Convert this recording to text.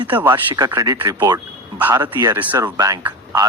ವಾರ್ಷಿಕ credit report ಭಾರತೀಯ reserve bank.